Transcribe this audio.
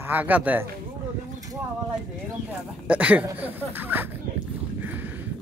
আগা দেয়।